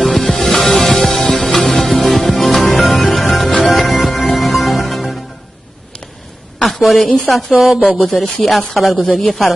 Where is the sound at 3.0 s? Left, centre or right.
Centre.